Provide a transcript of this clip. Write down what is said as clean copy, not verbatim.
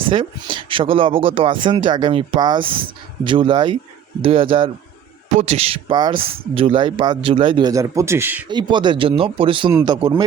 সকলে অবগত আছেন যে আগামী 5 জুলাই 2025, 5 জুলাই 2025 এই পদের জন্য পরিচ্ছন্নতা কর্মী।